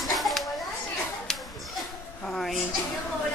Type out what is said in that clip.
Hi.